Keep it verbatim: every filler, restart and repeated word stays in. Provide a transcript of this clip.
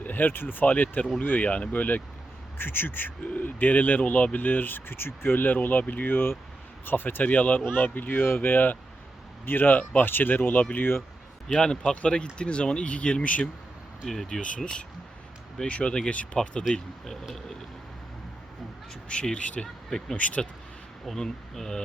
Her türlü faaliyetler oluyor yani. Böyle küçük e, dereler olabilir, küçük göller olabiliyor, kafeteryalar olabiliyor veya bira bahçeleri olabiliyor. Yani parklara gittiğiniz zaman iyi ki gelmişim e, diyorsunuz. Ben şu anda gerçi parkta değilim. E, bu küçük bir şehir işte Bergneustadt. Onun e,